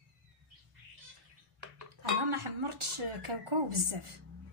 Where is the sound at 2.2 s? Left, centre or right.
Right.